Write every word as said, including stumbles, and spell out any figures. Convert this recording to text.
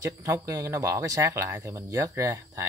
Chích hút cái, nó bỏ cái xác lại thì mình vớt ra thảy.